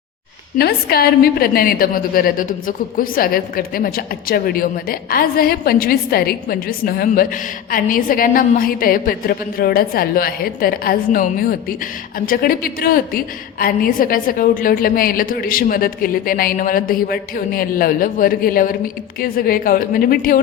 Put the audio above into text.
नमस्कार, मी प्रज्ञा नीता मधुकर यादव तुमचं खूप खूप स्वागत करते माझ्या आजच्या व्हिडिओमध्ये. आज आहे 25 तारीख, 25 नोव्हेंबर आणि सगळ्यांना माहीत आहे पितृपंधरवडा चालू आहे. तर आज नवमी होती, आमच्याकडे पितृ होती आणि सकाळ सकाळ उठल्या उठल्या मी आईला थोडीशी मदत केली. ते आईनं मला दहीभात ठेवून यायला लावलं. वर गेल्यावर मी इतके सगळे कावळे म्हणजे मी ठेवून.